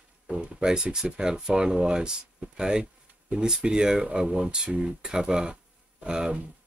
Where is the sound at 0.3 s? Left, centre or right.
Right.